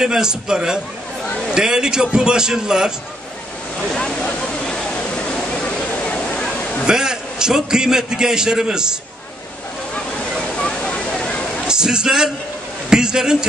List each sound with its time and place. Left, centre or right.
0.0 s a man's voice: centre
3.9 s speech: centre
4.2 s a sound: centre
6.9 s a man's voice: centre
10.4 s a sound: centre
11.6 s a man's voice: centre